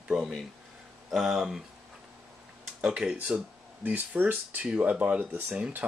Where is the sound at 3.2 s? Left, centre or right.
Right.